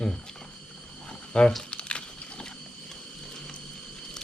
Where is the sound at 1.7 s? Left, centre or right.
Left.